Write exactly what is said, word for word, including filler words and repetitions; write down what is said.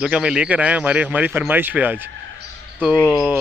जो कि हमें लेकर आए हमारे हमारी फरमाइश पे आज। तो।